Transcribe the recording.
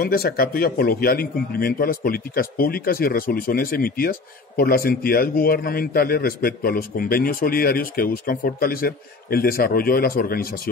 Desacato y apología al incumplimiento a las políticas públicas y resoluciones emitidas por las entidades gubernamentales respecto a los convenios solidarios que buscan fortalecer el desarrollo de las organizaciones.